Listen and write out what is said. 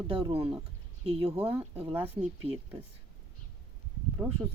Дарунок і його власний підпис. Прошу.